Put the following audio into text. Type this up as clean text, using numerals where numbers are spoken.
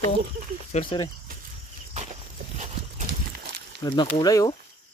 Ito. Sir, sir. Ganda kulay oh.